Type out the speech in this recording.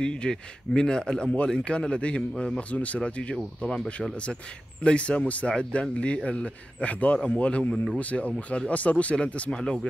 من الأموال إن كان لديهم مخزون استراتيجي. وطبعا بشار الأسد ليس مستعدا لإحضار أمواله من روسيا أو من خارج، أصلا روسيا لن تسمح له.